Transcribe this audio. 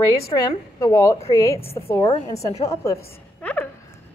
Raised rim, the wall it creates, the floor, and central uplifts.